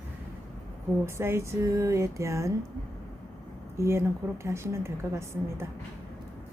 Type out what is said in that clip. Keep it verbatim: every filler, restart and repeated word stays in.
그 사이즈에 대한 이해는 그렇게 하시면 될 것 같습니다.